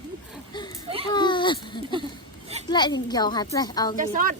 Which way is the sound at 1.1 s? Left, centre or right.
Centre.